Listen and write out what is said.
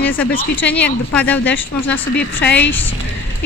Zabezpieczenie, jakby padał deszcz, można sobie przejść.